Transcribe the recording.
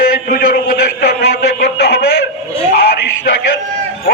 এই দুজন উপদেষ্টা পদত্যাগ করতে হবে আর ইশরাকের।